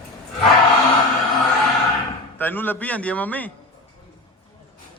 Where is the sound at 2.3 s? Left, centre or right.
Centre.